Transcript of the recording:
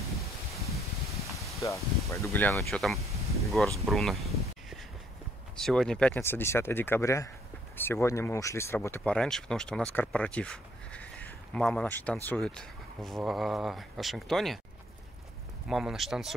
Так, пойду гляну, что там Горс Бруно. Сегодня пятница, 10 декабря. Сегодня мы ушли с работы пораньше, потому что у нас корпоратив. Мама наша танцует в Вашингтоне. Мама наша танцует.